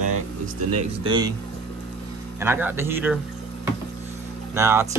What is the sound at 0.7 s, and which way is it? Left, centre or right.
Speech, centre.